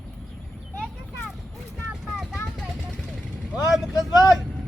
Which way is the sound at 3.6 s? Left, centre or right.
Left.